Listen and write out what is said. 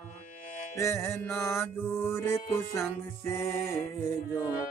रहना दूर कुसंग से जो।